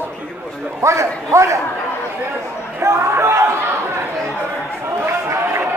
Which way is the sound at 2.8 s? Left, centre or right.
Right.